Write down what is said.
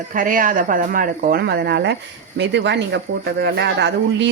கரையாத பதமாக எடுக்கணும். அதனால் மெதுவாக நீங்கள் போட்டதுகளை, அதாவது உள்ளி.